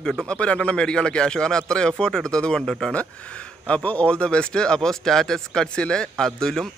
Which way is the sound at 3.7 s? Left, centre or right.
Left.